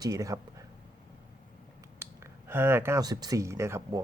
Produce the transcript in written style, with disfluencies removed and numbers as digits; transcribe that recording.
นะครับ 594นะครับบวก